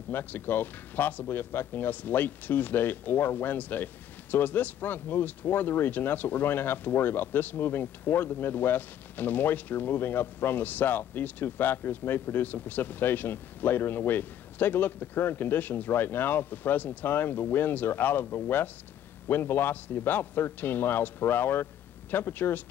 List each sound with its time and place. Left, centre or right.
0.1 s a man's voice: left